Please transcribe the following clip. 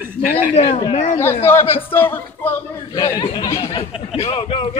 Man down, man down. You guys know I've been sober for 12 years, right? Go, go, go.